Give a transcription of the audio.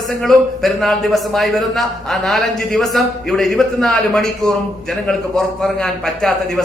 ദിവസങ്ങളും പെരുന്നാൾ ദിവസമായി വരുന്ന ആ 4-5 ദിവസം ഇവിടെ 24 മണിക്കൂറും ജനങ്ങൾക്ക് പുറത്തിറങ്ങാൻ പറ്റാത്ത ദിവസം.